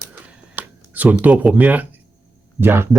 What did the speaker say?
ส่วนตัวผมเนี่ยอยาก